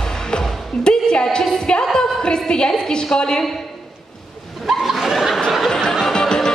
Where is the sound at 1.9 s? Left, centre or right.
Centre.